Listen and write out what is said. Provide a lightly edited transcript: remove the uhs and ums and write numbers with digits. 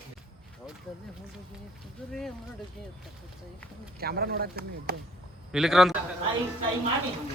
Camera ನೋಡತ್ತೀರಿ ನೀವು. ಇಲ್ಲಿಕ್ರ.